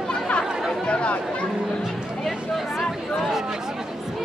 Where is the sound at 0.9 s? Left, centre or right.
Left.